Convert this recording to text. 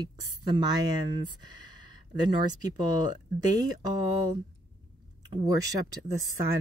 The Mayans, the Norse people, they all worshipped the sun.